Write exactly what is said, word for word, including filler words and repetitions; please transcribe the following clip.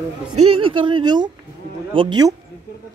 Di ni karne di oh. Wagyu.